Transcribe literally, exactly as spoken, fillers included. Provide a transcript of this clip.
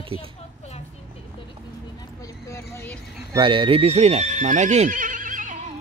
Nekik. Várjál, ribizlinek? Már megint?